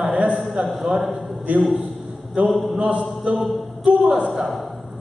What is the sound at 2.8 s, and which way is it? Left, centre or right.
Speech, right.